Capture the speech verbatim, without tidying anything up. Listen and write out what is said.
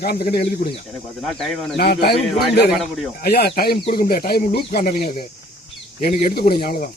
காரணத்துக்கு எழுதி கொடுங்க. எனக்கு பத்து நாள் டைம் வேணும். நான் டைம் கொடுக்க முடியாது பண்ண முடியும். ஐயா, டைம் கொடுக்க முடியாது. டைம் லூப் காரணங்க அது. எனக்கு எடுத்து கொடுங்க, அவ்வளவுதான்.